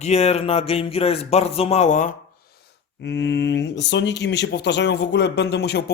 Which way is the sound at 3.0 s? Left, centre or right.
Left.